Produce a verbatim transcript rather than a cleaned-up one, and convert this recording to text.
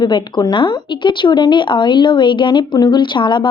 పెట్టుకున్నా. ఇక్కడ చూడండి, ఆయిల్లో వేయగానే పునుగులు చాలా బాగా.